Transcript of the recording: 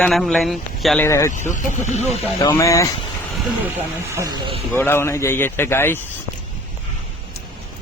એમ લઈને ચાલી રહ્યો છું. તો અમે ગોડાઉને જઈએ છીએ ગાઈસ.